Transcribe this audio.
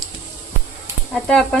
आता आपण